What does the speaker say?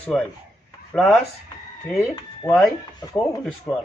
Y plus 3y আকৌ whole square.